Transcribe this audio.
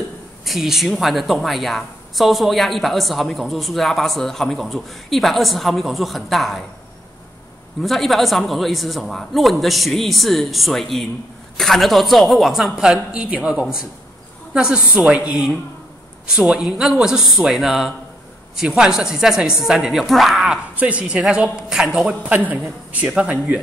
体循环的动脉压，收缩压120毫米汞柱，舒张压80毫米汞柱。120毫米汞柱很大哎，你们知道120毫米汞柱的意思是什么吗？如果你的血液是水银，砍了头之后会往上喷1.2公尺，那是水银，水银。那如果是水呢？请换算，请再乘以13.6，啪！所以以前他说砍头会喷很血喷很远。